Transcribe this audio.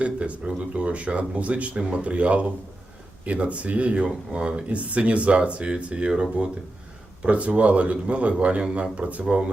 З приводу того, що над музичним матеріалом і над цією інсценізацією цієї роботи працювала Людмила Іванівна, працював.